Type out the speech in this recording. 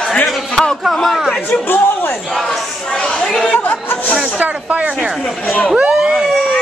Oh, come on. Get you blowing. We're going to start a fire here. Woo!